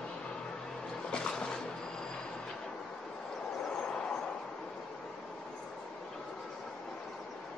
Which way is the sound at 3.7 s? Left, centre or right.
Centre.